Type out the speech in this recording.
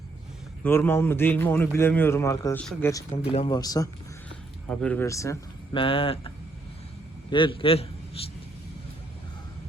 Normal mı değil mi onu bilemiyorum arkadaşlar. Gerçekten bilen varsa haber versin. Me. Gel gel. Şşt.